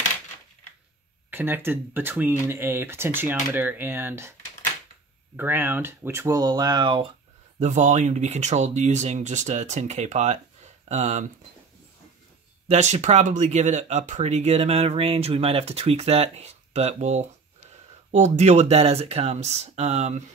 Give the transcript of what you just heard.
connected between a potentiometer and ground, which will allow the volume to be controlled using just a 10K pot. That should probably give it a pretty good amount of range. We might have to tweak that, but we'll deal with that as it comes.